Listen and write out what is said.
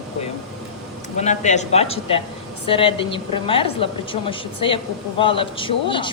Вона теж, бачите, всередині примерзла, причому, що це я купувала вчора. Ніч.